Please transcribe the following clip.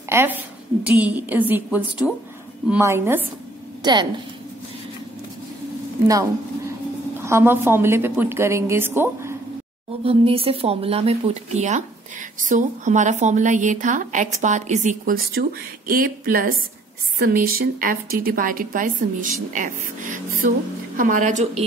F D is equals to -10। Now हम अब फॉर्मूले पे पुट करेंगे इसको। अब हमने इसे फॉर्मूला में पुट किया। सो हमारा फॉर्मूला ये था, x bar is equals to a plus summation F D divided by summation F। So हमारा जो